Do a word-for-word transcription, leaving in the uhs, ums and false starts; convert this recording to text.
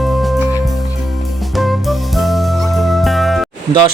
দশ।